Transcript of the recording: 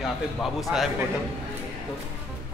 यहाँ पे बाबू साहेब होटल। तो।